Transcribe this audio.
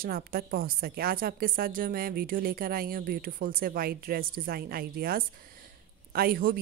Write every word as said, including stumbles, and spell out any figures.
आप तक पहुंच सके। आज आपके साथ जो मैं वीडियो लेकर आई हूँ ब्यूटीफुल से white dress design ideas, I hope।